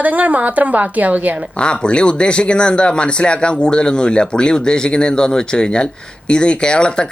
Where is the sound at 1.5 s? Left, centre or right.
Left.